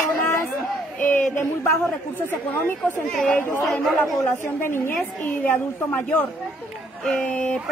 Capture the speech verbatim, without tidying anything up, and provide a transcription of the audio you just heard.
Personas eh, de muy bajos recursos económicos, entre ellos tenemos la población de niñez y de adulto mayor. Eh,